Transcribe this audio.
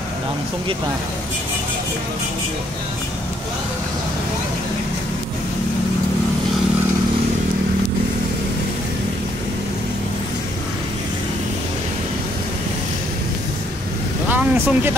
Langsung kita. Langsung kita.